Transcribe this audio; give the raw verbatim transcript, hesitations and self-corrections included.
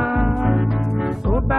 Tó bá.